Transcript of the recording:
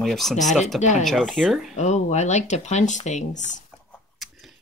We have some stuff to punch out here. Oh, I like to punch things.